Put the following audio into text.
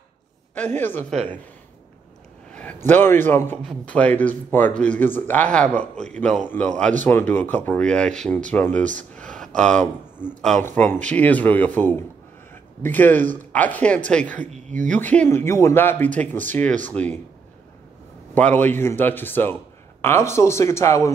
And here's the thing. The only reason I'm playing this part is because I have a, you know, no, I just want to do a couple of reactions from this. From She Is Really a Fool. Because I can't take you. You will not be taken seriously by the way you conduct yourself. I'm so sick and tired of women.